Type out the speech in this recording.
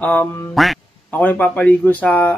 Ako nagpapaligo sa